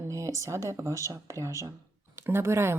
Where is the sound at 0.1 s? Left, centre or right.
Right.